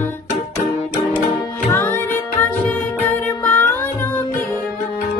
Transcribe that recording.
હાર થશે ગરબાનો કેવો.